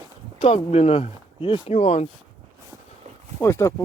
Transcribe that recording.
Так, блін, є нюанс. Ось так.